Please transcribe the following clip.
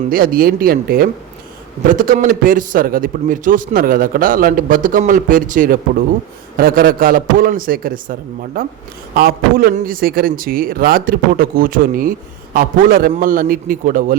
ఉంది. అది ఏంటి అంటే బతుకమ్మని పేరుస్తారు కదా, ఇప్పుడు మీరు చూస్తున్నారు కదా అక్కడ. అలాంటి బతుకమ్మలు పేర్చేటప్పుడు రకరకాల పూలను సేకరిస్తారనమాట. ఆ పూలన్నీ సేకరించి రాత్రిపూట కూర్చొని ఆ పూల రెమ్మలన్నింటినీ కూడా.